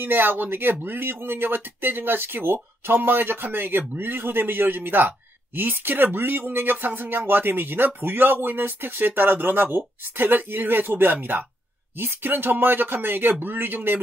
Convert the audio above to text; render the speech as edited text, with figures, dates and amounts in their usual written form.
내 아군에게 물리 공격력을 특대 증가시키고 전방의 적 한 명에게 물리소 데미지를 줍니다. 이 스킬의 물리 공격력 상승량과 데미지는 보유하고 있는 스택 수에 따라 늘어나고 스택을 1회 소비합니다. 이 스킬은 전방의 적 한 명에게 물리중 데미지